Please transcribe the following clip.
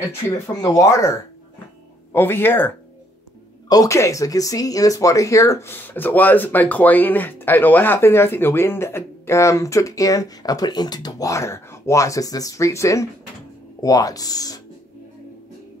Retrieve it from the water over here. Okay, so you can see in this water here, as it was, my coin, I don't know what happened there. I think the wind took it in and put it into the water. Watch as this reaches in. Watch.